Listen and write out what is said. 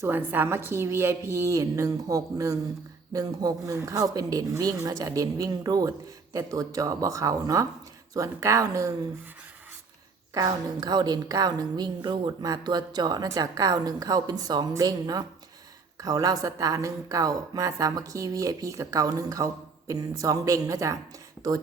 ส่วนสามัคคี VIP 161 161 เข้าเป็นเด่นวิ่งเนาะจะเด่นวิ่งรูด แต่ตัวเจาะบ่เขาเนาะส่วน 91 91 เข้าเด่น 91 วิ่งรูด มาตัวเจาะเนาะจาก 91 เข้าเป็น 2 เด้งเนาะ เขาเล่าสตาร์19มาสามัคคี VIP กับ91เขาเป็น 2 เด้งเนาะจ้ะตัว